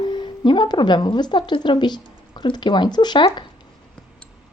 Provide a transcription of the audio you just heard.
Nie ma problemu, wystarczy zrobić krótki łańcuszek.